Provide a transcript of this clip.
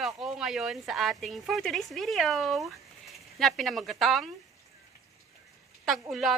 Ako ngayon sa ating for today's video na pinamagatang tag-ulan.